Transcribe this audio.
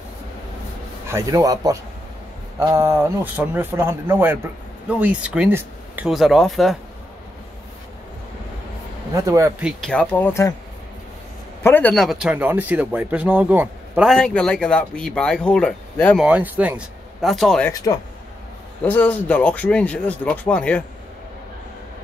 Hey, you know what, but no sunroof or nothing, no way, no wee screen, just close that off there. I have to wear a peak cap all the time. Probably didn't have it turned on to see the wipers and all going. But I think the like of that wee bag holder, them orange things, that's all extra. This is deluxe range, this is deluxe one here.